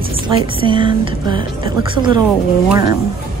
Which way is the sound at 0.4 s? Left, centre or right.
Centre.